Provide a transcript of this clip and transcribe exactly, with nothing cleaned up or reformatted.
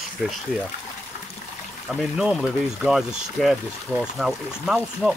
Fish here. I mean, normally these guys are scared this close. Now, its mouth's not